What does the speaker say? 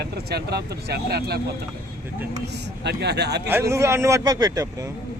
Centre అవుతాడు, centre ఎట్లా పోతాడు. అది నువ్వు అటుపక్క పెట్టు అప్పుడు.